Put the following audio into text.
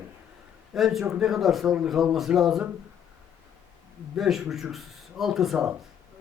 En çok ne kadar sarılı kalması lazım? 5,5-6 saat.